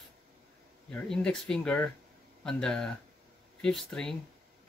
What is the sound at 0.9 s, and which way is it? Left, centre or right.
Speech, centre.